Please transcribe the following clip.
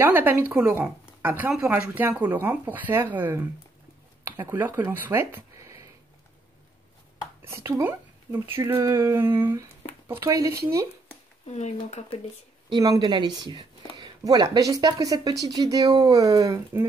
Là, on n'a pas mis de colorant. Après, on peut rajouter un colorant pour faire la couleur que l'on souhaite. C'est tout bon? Donc, tu le... Pour toi, il est fini? Non, il manque un peu de lessive. Il manque de la lessive. Voilà, ben, j'espère que cette petite vidéo me